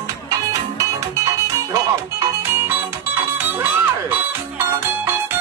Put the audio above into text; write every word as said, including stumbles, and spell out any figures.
Nĩho hau. Hey!